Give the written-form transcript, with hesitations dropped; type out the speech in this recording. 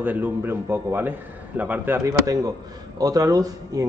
Deslumbre un poco, ¿vale? En la parte de arriba tengo otra luz y en